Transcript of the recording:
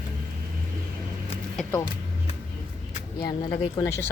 Ito. Yan, nalagay ko na siya sa